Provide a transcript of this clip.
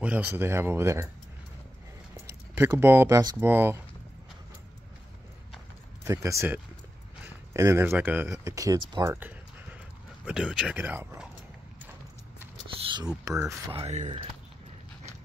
What else do they have over there? Pickleball, basketball. I think that's it. And then there's like a kids park. But dude, check it out, bro. Super fire.